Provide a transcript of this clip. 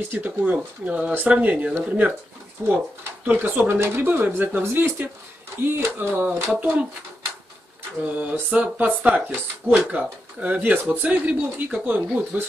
Провести такое сравнение, например, по только собранные грибы вы обязательно взвесьте и потом подставьте, сколько вес вот сырых грибов и какой он будет.